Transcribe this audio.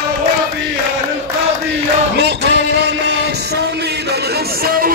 وفية للقضية، مقاومة الصامدة الغزاوية.